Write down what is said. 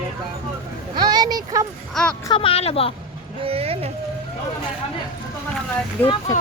เอาอันนี้เข้าออกเข้ามาแล้วบ่ หยุด